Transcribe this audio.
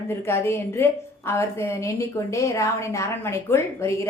நடந்திருக்காது என்று அவர் எண்ணிக்கொண்டே ராவணின் அரண்மனைக்குள் வருகிறார்.